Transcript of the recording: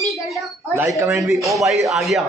Like comment भी। ओ भाई आ गया।